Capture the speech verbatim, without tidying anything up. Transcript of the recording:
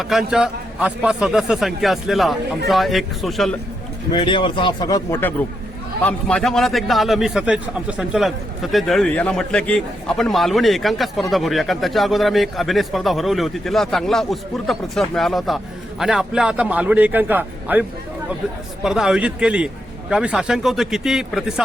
लाखांच्या आसपास सदस्य संख्या असलेला आमचा एक सोशल मीडियावरचा हा सगळ्यात मोठा ग्रुप. आम- माझ्या मनात एकदा आलं, मी सतेज, आमचं संचालक सतेज दळवी यांना म्हटलं की आपण मालवणी एकांका स्पर्धा भरूया, कारण त्याच्या अगोदर आम्ही एक अभिनय स्पर्धा भरवली होती, तिला चांगला उत्स्फूर्त प्रतिसाद मिळाला होता. आणि आपल्या आता मालवणी एकांका आम्ही स्पर्धा आयोजित केली की आम्ही साशंक होतो किती प्रतिसाद.